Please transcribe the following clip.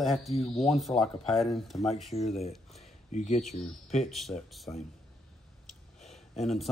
They have to use one for like a pattern to make sure that you get your pitch set the same. And in